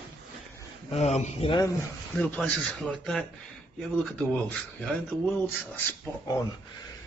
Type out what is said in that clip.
You know, little places like that. You have a look at the welds, you know, the welds are spot on.